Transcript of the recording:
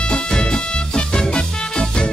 (no speech)